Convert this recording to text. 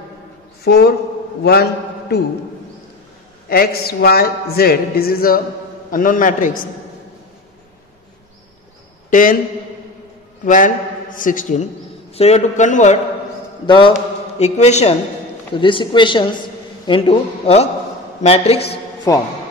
4 1 2 x y z, this is a unknown matrix, 10 12 16. So you have to convert the equation, so these equations into a matrix form.